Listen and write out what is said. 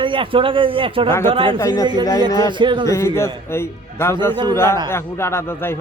100 টাকা 100 টাকা ধরা। এই দাউদা চূড়া এক ফুট আড়া যাই।